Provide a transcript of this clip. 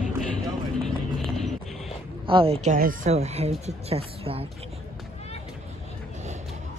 Alright guys, so here's the test track.